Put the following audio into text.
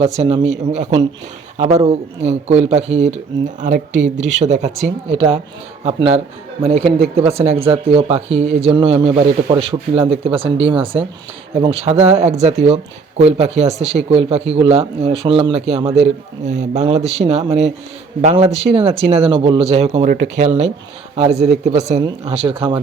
পাচ্ছেন আমি এখন আবারও কোয়েল পাখির আরেকটি দৃশ্য দেখাচ্ছি। এটা আপনার মানে এখানে দেখতে পাচ্ছেন এক জাতীয় পাখি, এই জন্যই আমি আবার এটা পরে শ্যুট নিলাম। দেখতে পাচ্ছেন ডিম আছে এবং সাদা এক জাতীয় কোয়েল পাখি আছে। সেই কোয়েল পাখিগুলা শুনলাম নাকি আমাদের বাংলাদেশি না, মানে বাংলাদেশি না চীনা যেন বললো, যাই হোক আমার একটু খেয়াল নাই। আর যে দেখতে পাচ্ছেন হাঁসের খামার।